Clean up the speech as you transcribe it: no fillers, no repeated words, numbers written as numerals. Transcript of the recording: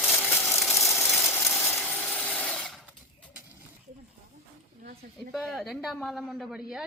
இப்போ ரெண்டாம் மாதம் கொண்டபடியா.